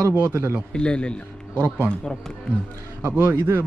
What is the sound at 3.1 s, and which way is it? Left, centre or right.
Speech, right.